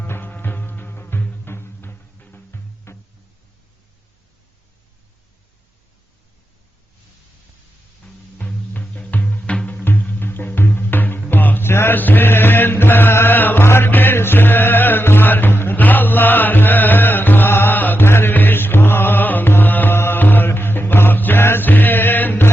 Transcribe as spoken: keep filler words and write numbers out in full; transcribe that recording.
Bahçesinde var bir çınar, dallarına derviş konar. Bahçesinde.